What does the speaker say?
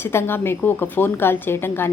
ఖచ్చితంగా మీకు ఒక ఫోన్ కాల్ చేయటం కానీ.